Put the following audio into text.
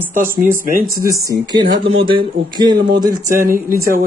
15 170 69. كاين هذا الموديل وكاين الموديل الثاني اللي تا هو.